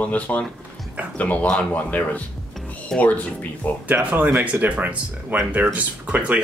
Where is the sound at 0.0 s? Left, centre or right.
Centre.